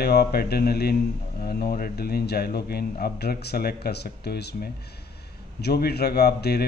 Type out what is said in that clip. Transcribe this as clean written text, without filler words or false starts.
हो आप, adrenaline, nor adrenaline, xylocaine, आप ड्रग सेलेक्ट कर सकते हो। इसमें जो भी ड्रग आप दे रहे।